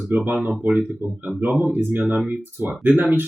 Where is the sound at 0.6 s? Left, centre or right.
Right.